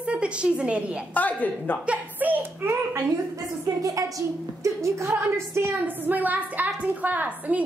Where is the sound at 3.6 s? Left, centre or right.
Right.